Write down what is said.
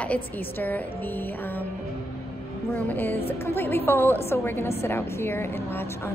It's Easter. The room is completely full, so we're gonna sit out here and watch.